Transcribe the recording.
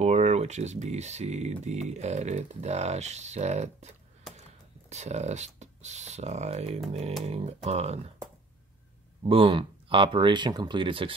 Which is BCDEdit dash set test signing on. Boom. Operation completed successfully.